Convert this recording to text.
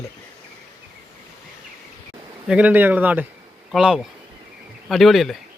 എങ്ങനെയുണ്ട് ഞങ്ങളുടെ നാട്? കൊള്ളാവോ? അടിപൊളിയല്ലേ?